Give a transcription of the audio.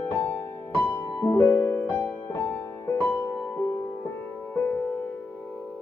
(no speech)